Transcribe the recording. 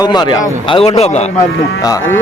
അറിയാം, അതുകൊണ്ട് വന്നാ. ആ.